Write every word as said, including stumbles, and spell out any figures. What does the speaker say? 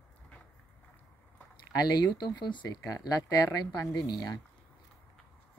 Aleilton Fonseca, La Terra in pandemia.